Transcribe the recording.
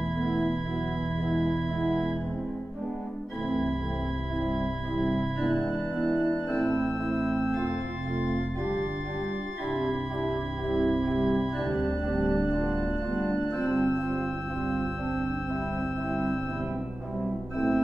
(no speech)